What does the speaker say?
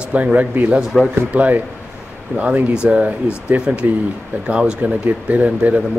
Playing rugby, loves broken play. I think he's definitely a guy who's going to get better and better the more.